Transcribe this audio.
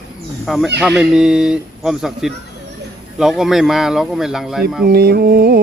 ถ้าไม่มีความศักดิ์สิทธิ์ เราก็ไม่มาเราก็ไม่หลั่งไหลมา 10 นิ้ว